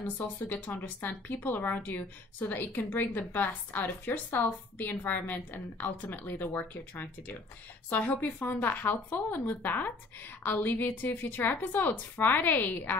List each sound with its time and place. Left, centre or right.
0.0 s a woman's voice: left